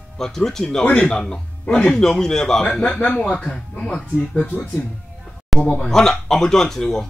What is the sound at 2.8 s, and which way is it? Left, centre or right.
Speech, left.